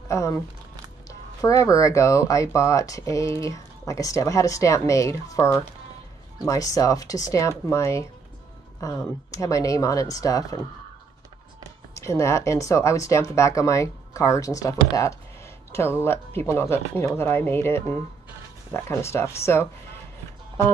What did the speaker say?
Forever ago, I bought a stamp. I had a stamp made for myself to stamp my, have my name on it and stuff, and that. And so I would stamp the back of my cards and stuff with that to let people know that, you know, that I made it and that kind of stuff. So